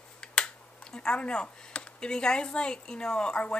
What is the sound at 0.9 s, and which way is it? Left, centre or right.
A woman's voice, left.